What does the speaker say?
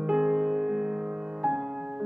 (no speech)